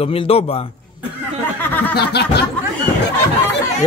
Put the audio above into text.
2002, va.